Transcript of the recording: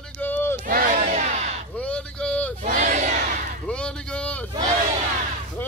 Holy Ghost! Fire! Holy Ghost! Fire! Holy Ghost! Fire!